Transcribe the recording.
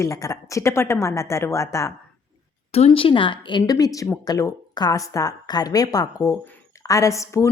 జీలకర్ర చిటపటమన్న తరువాత తుంచిన ఎండుమిర్చి ముక్కలు, కాస్త కరివేపాకు, అర స్పూన్.